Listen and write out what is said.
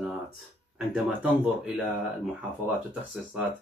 عندما تنظر إلى المحافظات والتخصيصات.